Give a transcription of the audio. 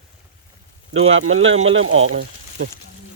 ดูครับมันเริ่มออกเลยนี่